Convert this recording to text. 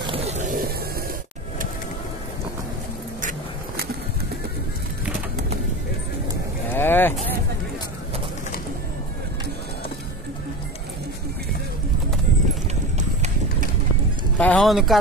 É. Pai Rony, o cara.